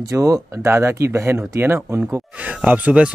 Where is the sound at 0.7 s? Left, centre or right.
Right.